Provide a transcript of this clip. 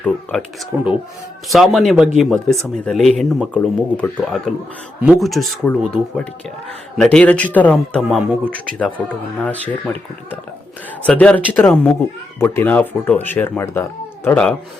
ಹಾಕಿಸಿಕೊಂಡು ಸಾಮಾನ್ಯವಾಗಿ ಮದುವೆ ಸಮಯದಲ್ಲಿ ಹೆಣ್ಣು ಮಕ್ಕಳು ಮೂಗುಬೊಟ್ಟು ಹಾಕಲು ಮೂಗು ಚುಚ್ಚಿಸಿಕೊಳ್ಳುವುದು ವಾಡಿಕೆ. ನಟಿ ರಚಿತಾ ರಾಮ್ ತಮ್ಮ ಮೂಗು ಚುಚ್ಚಿದ ಫೋಟೋವನ್ನ ಶೇರ್ ಮಾಡಿಕೊಂಡಿದ್ದಾರೆ. ಸದ್ಯ ರಚಿತಾ ರಾಮ್ ಮೂಗು ಬೊಟ್ಟಿನ ಫೋಟೋ ಶೇರ್ ಮಾಡಿದ ತಡ.